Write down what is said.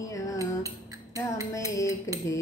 राम एक।